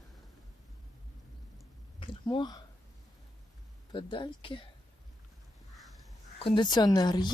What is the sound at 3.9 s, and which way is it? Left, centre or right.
Speech, centre.